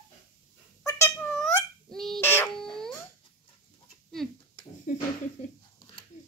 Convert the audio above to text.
Midu.